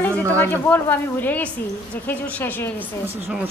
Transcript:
তোমাকে বলবো আমি ভুলে গেছি যে খেজুর শেষ হয়ে গেছে।